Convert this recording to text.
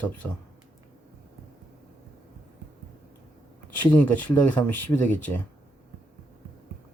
없어? 7이니까 7 더하기 3은 10이 되겠지.